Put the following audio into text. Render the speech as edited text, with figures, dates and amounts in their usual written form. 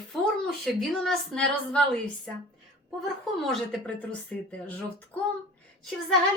Форму, щоб він у нас не розвалився. Поверху можете притрусити жовтком чи взагалі.